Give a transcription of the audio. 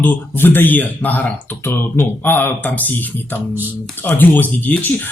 Видає на гора. Тобто, ну, а там всі їхні там одіозні діячі.